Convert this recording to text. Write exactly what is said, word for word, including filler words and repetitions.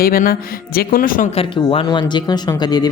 না, যে কোনো সংখ্যা আর কি, ওয়ান ওয়ান যে কোনো সংখ্যা দিয়ে দিবেন।